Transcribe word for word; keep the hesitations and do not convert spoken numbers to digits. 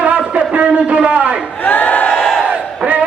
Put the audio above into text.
আজকে তিন জুলাই। প্রিয়।